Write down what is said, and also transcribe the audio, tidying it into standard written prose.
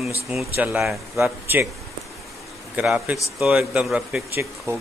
Smooth चल रहा है, रपचिक ग्राफिक्स तो एकदम रपिक चिक हो।